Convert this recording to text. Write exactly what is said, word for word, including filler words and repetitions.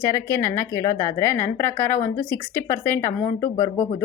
ವಿಚಾರಕ್ಕೆ ನನ್ನ ಕೇಳೋದಾದರೆ, ನನ್ನ ಪ್ರಕಾರ ಒಂದು sixty percent amount ಬರಬಹುದು.